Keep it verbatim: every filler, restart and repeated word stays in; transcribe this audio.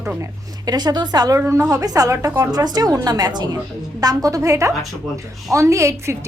কটনের। এটার সাথেও সালোয়ার ওড়না হবে, সালোয়ারটা কন্ট্রাস্টে, ওড়না ম্যাচিং এ। দাম কত ভাই এটা? আটশো পঞ্চাশ। Only eight fifty.